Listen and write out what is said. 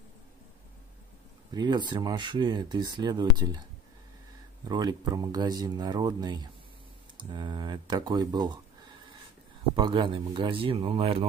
Привет, стримаши, это исследователь. Ролик про магазин «Народный». Это такой был поганый магазин. Ну, наверное,